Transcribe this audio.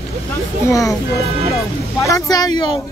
Wow. Auntie Ayo.